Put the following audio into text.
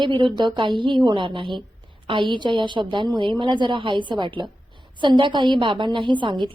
विरुद्ध काहीही होणार नाही. आईच्या या शब्दांमुळे मला जरा हायसं वाटलं. संध्याकाळी बाबांनाही सांगितलं.